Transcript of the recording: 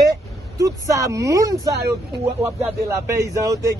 Tout sa moun sa yo w ap gade la, peyizan yo te.